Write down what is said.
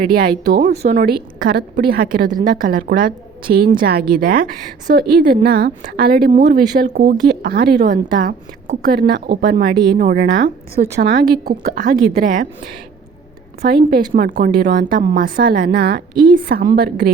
Ready ಆಯಿತು. So ನೋಡಿ, ಖಾರದ ಪುಡಿ ಹಾಕಿರೋದ್ರಿಂದ ಕಲರ್ ಕೂಡ ಚೇಂಜ್ ಆಗಿದೆ. ಸೊ ಇದನ್ನು ಆಲ್ರೆಡಿ 3 ವಿಷಲ್ ಕೂಗಿ ಆರಿರೋ ಅಂಥ ಕುಕ್ಕರ್ನ ಓಪನ್ ಮಾಡಿ ನೋಡೋಣ. ಸೊ ಚೆನ್ನಾಗಿ ಕುಕ್ ಆಗಿದ್ದರೆ ಫೈನ್ ಪೇಸ್ಟ್ ಮಾಡ್ಕೊಂಡಿರೋ ಅಂಥ ಮಸಾಲಾನ ಈ ಸಾಂಬಾರು.